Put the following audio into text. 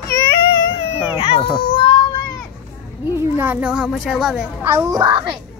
I love it! You do not know how much I love it. I love it!